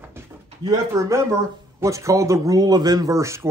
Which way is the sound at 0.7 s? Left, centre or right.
Right.